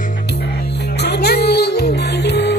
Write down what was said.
Yummy.